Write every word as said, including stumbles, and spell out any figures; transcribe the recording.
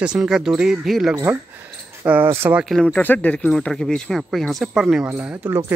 Station का दूरी भी लगभग सवा किलोमीटर से डेढ़ किलोमीटर के बीच में आपको यहाँ से पड़ने वाला है। तो लोग।